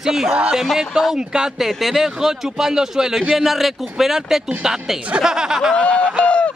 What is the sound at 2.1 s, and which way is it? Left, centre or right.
Speech, centre.